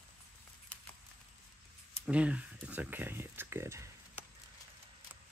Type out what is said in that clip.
Yeah, it's okay. It's good.